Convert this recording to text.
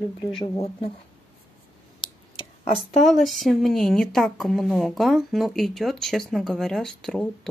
Люблю животных. Осталось мне не так много, но идет, честно говоря, с трудом.